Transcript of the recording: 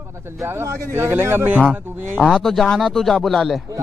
पता चल जाएगा, देख लेंगे। हाँ तो जाना, तू जा बुला ले।